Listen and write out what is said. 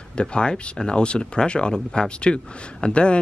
the pipes and also the pressure out of the pipes too. And then